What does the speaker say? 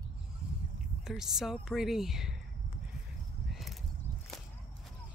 They're so pretty.